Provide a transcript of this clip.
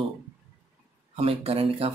हमें करंट का।